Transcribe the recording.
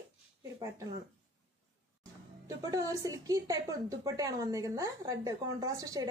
ഈ ഒരു പാറ്റേൺ ആണ്. ദുപ്പട്ട ഒരു സിൽക്കി ടൈപ്പ് ദുപ്പട്ടയാണ് വന്നേക്കുന്നത്. Red contrast shade.